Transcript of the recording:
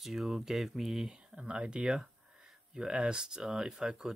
You gave me an idea. You asked if I could